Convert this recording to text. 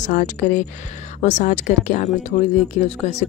Massage करें। Massage करके आपने थोड़ी देर के लिए उसको ऐसे।